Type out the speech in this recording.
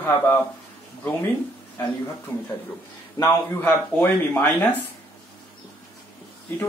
Have a bromine and you have two methyl group. Now you have OMe minus, it